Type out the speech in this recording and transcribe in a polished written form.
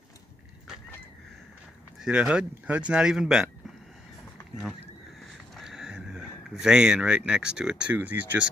See the hood? Hood's not even bent. No. And a vein right next to it too. These just